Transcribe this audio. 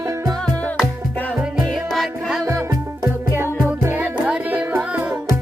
গাউনি মাখাবো, তোকে মুখে ধরিব।